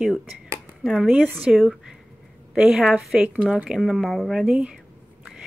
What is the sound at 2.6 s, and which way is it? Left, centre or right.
Speech, centre.